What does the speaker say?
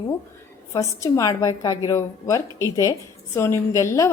First ಮಾಡಬೇಕಾಗಿರೋ work ಇದೆ. So ನಿಮ್ಮದೆಲ್ಲ.